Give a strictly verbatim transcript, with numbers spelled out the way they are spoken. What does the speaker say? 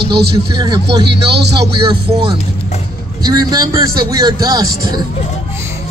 Those who fear him, for he knows how we are formed. He remembers that we are dust.